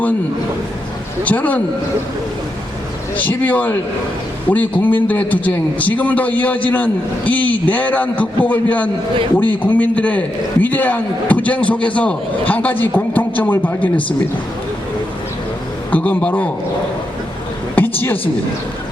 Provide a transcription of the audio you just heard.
저는 12월 우리 국민들의 투쟁, 지금도 이어지는 이 내란 극복을 위한 우리 국민들의 위대한 투쟁 속에서 한 가지 공통점을 발견했습니다. 그건 바로 빛이었습니다.